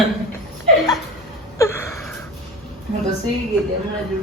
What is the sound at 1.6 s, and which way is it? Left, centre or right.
Gasp, centre.